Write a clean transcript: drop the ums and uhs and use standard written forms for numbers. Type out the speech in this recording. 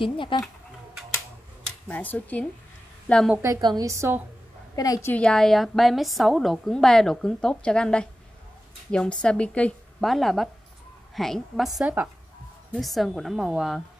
9 nha các anh. Mã số 9 là một cây cần ISO. Cái này chiều dài 3m6, độ cứng 3, độ cứng tốt cho các anh đây. Dòng Sabiki, bát là bát hãng, bát xếp ạ. Nước sơn của nó màu.